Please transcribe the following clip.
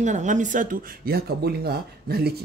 Nga na nga misato, yaka bolinga naleki.